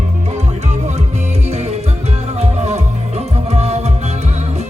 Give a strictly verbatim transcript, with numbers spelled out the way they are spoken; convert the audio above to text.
โอ้ยน้องคนดีต้องมารอน้องต้องรอวันนั้น